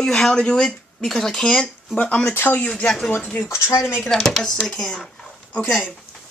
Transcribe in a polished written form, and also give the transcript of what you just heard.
You how to do it because I can't, but I'm going to tell you exactly what to do. Try to make it out as best as I can. Okay.